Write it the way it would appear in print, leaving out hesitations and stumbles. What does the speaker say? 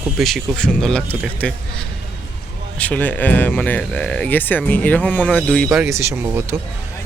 খুব বেশি খুব সুন্দর লাগতো দেখতে। আসলে মানে গেছি আমি এরকম মনে হয় দুইবার গেছি সম্ভবত।